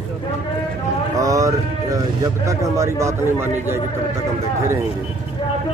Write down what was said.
और जब तक हमारी बात नहीं मानी जाएगी तब तक हम बैठे रहेंगे।